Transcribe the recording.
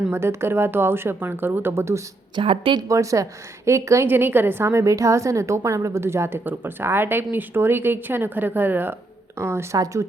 મદદ કરવા તો આવશે, પણ કરવું તો બધું જાતે જ પડશે. એ કંઈ જ નહીં કરે, સામે બેઠા હશે ને તો પણ આપણે બધું જાતે કરવું પડશે. આ ટાઈપની સ્ટોરી કંઈક છે ને ખરેખર સાચું.